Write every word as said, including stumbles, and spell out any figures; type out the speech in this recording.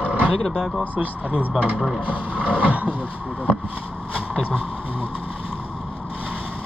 Can I get a bag also? Just, I think it's about to break. Thanks, man.